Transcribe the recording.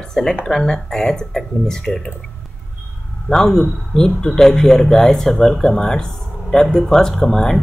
Select run as administrator. Now you need to type here guys several commands. Type the first command.